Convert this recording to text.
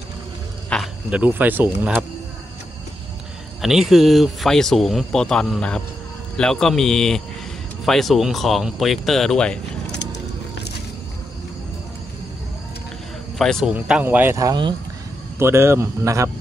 อ่ะเดี๋ยวดูไฟสูงนะครับ อันนี้คือไฟสูงโปรตอนนะครับ แล้วก็มี ไฟสูงของโปรเจคเตอร์ด้วย ไฟสูงตั้งไว้ทั้ง ตัวเดิมนะครับ